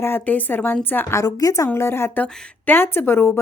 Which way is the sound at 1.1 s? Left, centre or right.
Left.